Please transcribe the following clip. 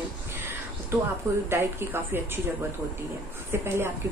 तो आपको डाइट की काफ़ी अच्छी ज़रूरत होती है। इससे पहले आपकी।